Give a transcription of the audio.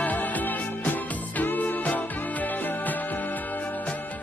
Smooth operator.